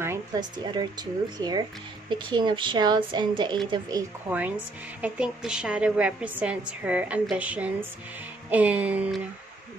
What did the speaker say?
Plus the other two here, the King of Shells and the Eight of Acorns. I think the shadow represents her ambitions in